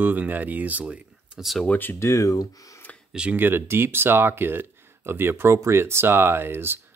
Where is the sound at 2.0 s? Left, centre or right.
Left.